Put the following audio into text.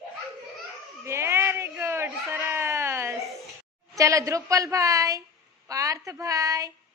Very good, સરસ. ચલો, ધ્રુપલભાઈ, પાર્થભાઈ.